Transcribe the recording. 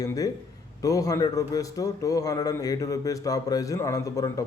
₹200 to ₹280 top price in Anantapuram.